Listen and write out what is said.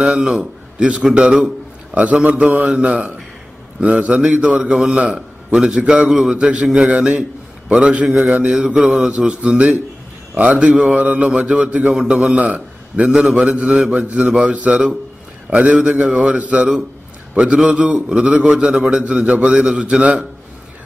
నిర్ణయాలను తీసుకుంటారు. అసమర్థమైన సన్నిహిత వర్గం వలన కొన్ని చికాకులు ప్రత్యక్షంగా కానీ పరోక్షంగా కానీ ఎదుర్కోవలసి వస్తుంది. ఆర్థిక వ్యవహారాల్లో మధ్యవర్తిగా ఉండటం వలన నిందను భరించడమే మంచిదని భావిస్తారు. అదేవిధంగా వ్యవహరిస్తారు. ప్రతిరోజు రుద్రకవచాన్ని పఠించడం చెప్పదగిన సూచన.